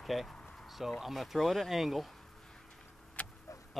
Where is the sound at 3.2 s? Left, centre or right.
Left.